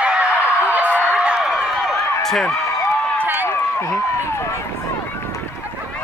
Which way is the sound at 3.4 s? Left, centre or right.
Left.